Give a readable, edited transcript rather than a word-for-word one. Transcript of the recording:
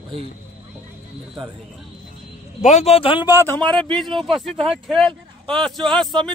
वही मिलता रहेगा। बहुत बहुत धन्यवाद। हमारे बीच में उपस्थित है खेल जो है समिति।